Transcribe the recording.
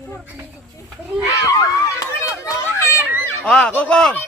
Ah, Kokong.